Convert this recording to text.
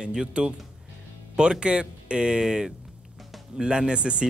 En YouTube, porque la necesidad.